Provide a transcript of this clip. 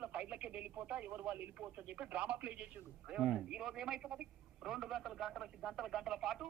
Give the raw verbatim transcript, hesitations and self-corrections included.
సైడ్లకే వెళ్ళిపోతా, ఎవరు వాళ్ళు వెళ్ళిపోవచ్చు అని చెప్పి డ్రామా ప్లే చేసిండు రేవంత్ రెడ్డి. ఈ రోజు ఏమైతున్నది, రెండు గంటలు గంటల గంటల గంటల పాటు.